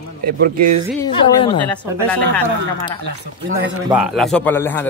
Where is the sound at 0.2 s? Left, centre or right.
Right.